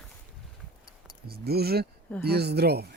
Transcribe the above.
Jest duży i jest zdrowy.